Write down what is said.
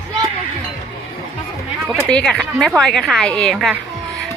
ปกติกับแม่พลอยก็ขายเองค่ะ